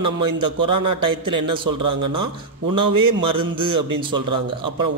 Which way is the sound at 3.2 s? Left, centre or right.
Centre.